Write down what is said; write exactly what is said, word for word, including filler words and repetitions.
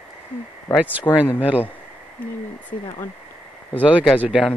Hmm. Right square in the middle. I didn't see that one. Those other guys are down.